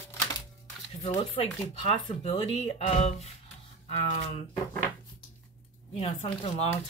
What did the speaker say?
Because it looks like the possibility of, you know, something long